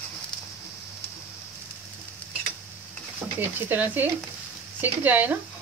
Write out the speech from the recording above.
इसे अच्छी तरह से सिक जाए ना।